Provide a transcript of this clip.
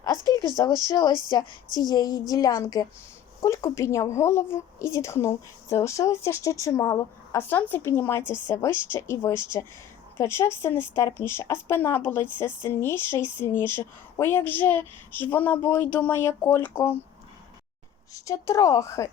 А скільки ж залишилося тієї ділянки? Колько підняв голову і зітхнув. Залишилося ще чимало, а сонце піднімається все вище і вище. Пече все нестерпніше, а спина болить все сильніше і сильніше. Ой, як же ж вона болить, думає Колько. Ще трохи.